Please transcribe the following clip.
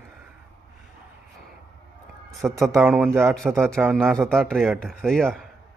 7 7 49، 8 7 6، 9 7 63، صحيح آ.